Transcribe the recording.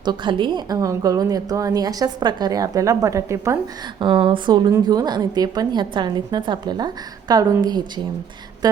तो खाली गळून येतो. आणि अशाच प्रकारे आपल्याला बटाटे पण सोलून घेऊन आणि ते पण ह्या चाळणीतनंच आपल्याला काढून घ्यायचे. तर.